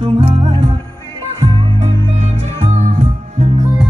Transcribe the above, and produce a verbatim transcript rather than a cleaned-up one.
तुम्हारा।